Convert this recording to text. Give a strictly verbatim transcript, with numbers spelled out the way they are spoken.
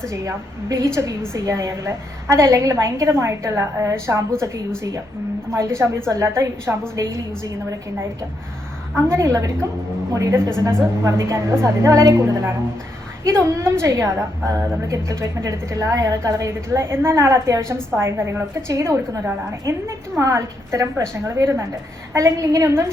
ചെയ്യാം, ബ്ലീച്ചൊക്കെ യൂസ് ചെയ്യാം ഹെയറിൽ. അതല്ലെങ്കിൽ ഭയങ്കരമായിട്ടുള്ള ഷാമ്പൂസ് ഒക്കെ യൂസ് ചെയ്യാം. മൈൽഡ് ഷാമ്പൂസ് അല്ലാത്ത shampoos daily use ചെയ്യുന്നവരൊക്കെ ഉണ്ടായിരിക്കാം. അങ്ങനെയുള്ളവർക്കും മുടിയുടെ ഫ്രിസിനെസ് വർദ്ധിക്കാനുള്ള സാധ്യത വളരെ കൂടുതലാണ്. ഇതൊന്നും ചെയ്യാതെ, നമ്മൾ കെമിക്കൽ ട്രീറ്റ്മെൻറ്റ് എടുത്തിട്ടില്ല, ഹെയർ കളർ ചെയ്തിട്ടില്ല, എന്നാൽ ആൾ അത്യാവശ്യം സ്പായും കാര്യങ്ങളൊക്കെ ചെയ്ത് കൊടുക്കുന്ന ഒരാളാണ്, എന്നിട്ടും ആ ആൾക്ക് ഇത്തരം പ്രശ്നങ്ങൾ വരുന്നുണ്ട്. അല്ലെങ്കിൽ ഇങ്ങനെയൊന്നും.